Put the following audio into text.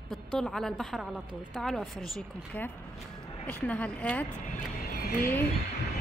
بتطل على البحر على طول. تعالوا افرجيكم كيف. إحنا هالقات.